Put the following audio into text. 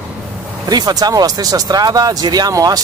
Rifacciamo la stessa strada, giriamo a